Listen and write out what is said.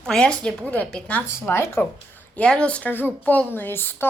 А если буде 15 лайков, я расскажу полную историю.